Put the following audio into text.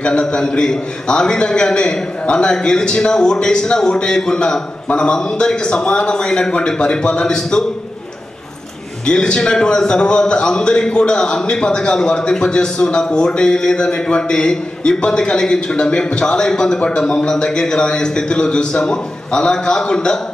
కన్న తండ్రి. ఆ విధంగానే అన్న గెలిచినా ఓటేసినా ఓటేయకున్నా మనం అందరికీ సమానమైనటువంటి పరిపాలన ఇస్తూ, గెలిచినటువంటి తర్వాత అందరికి కూడా అన్ని పథకాలు వర్తింపజేస్తూ నాకు ఓటేయలేదనేటువంటి ఇబ్బంది కలిగించకుండా, మేము చాలా ఇబ్బంది పడ్డాం, మమ్మల్ని దగ్గరికి రాని స్థితిలో చూసాము. అలా కాకుండా.